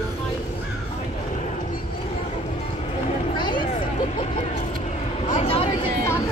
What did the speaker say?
My daughter did soccer.